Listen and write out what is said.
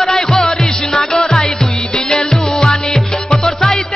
করিস না গোরাই দুই দিনের জুয়ানি, ও তোর চাইতে।